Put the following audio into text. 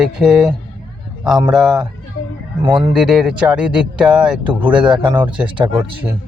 দেখে আমরা মন্দিরের চারিদিকটা একটু ঘুরে দেখানোর চেষ্টা করছি।